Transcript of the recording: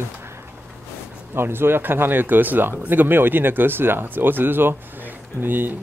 哦，你说要看它那个格式啊，那个没有一定的格式啊，我只是说你。